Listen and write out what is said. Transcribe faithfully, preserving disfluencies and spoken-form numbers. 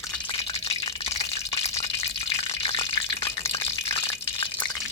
(no speech)